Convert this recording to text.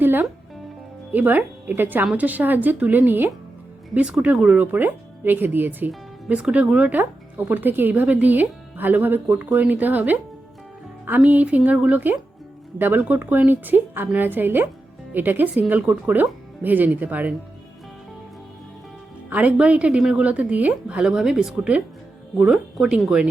দিলাম। এবার এটা চামচের সাহায্যে তুলে নিয়ে বিস্কুটের গুঁড়োর ওপরে রেখে দিয়েছি। বিস্কুটের গুঁড়োটা ওপর থেকে এইভাবে দিয়ে ভালোভাবে কোট করে নিতে হবে। আমি এই ফিঙ্গারগুলোকে ডাবল কোট করে নিচ্ছি, আপনারা চাইলে এটাকে সিঙ্গেল কোট করেও ভেজে নিতে পারেন। আরেকবার এটা ডিমের গোলাতে দিয়ে ভালোভাবে বিস্কুটের গুঁড়োর কোটিং করে।